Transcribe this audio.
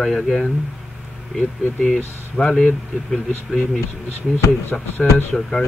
Try again. If it is valid, it will display this message, success, your current.